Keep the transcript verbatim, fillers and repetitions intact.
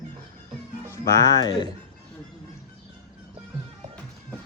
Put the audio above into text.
บาย